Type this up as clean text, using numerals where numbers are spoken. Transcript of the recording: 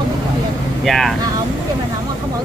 Dạ. Mà ổng thì mình ổng không ở.